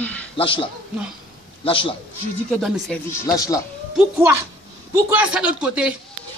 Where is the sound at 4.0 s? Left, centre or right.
Centre.